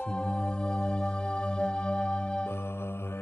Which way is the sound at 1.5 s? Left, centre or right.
Centre.